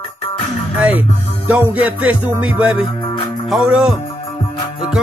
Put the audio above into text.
Hey, don't get fisted with me, baby. Hold up.